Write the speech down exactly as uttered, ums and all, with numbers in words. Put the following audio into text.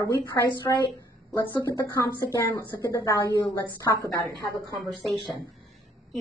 Are we priced right? Let's look at the comps again. Let's look at the value. Let's talk about it and have a conversation.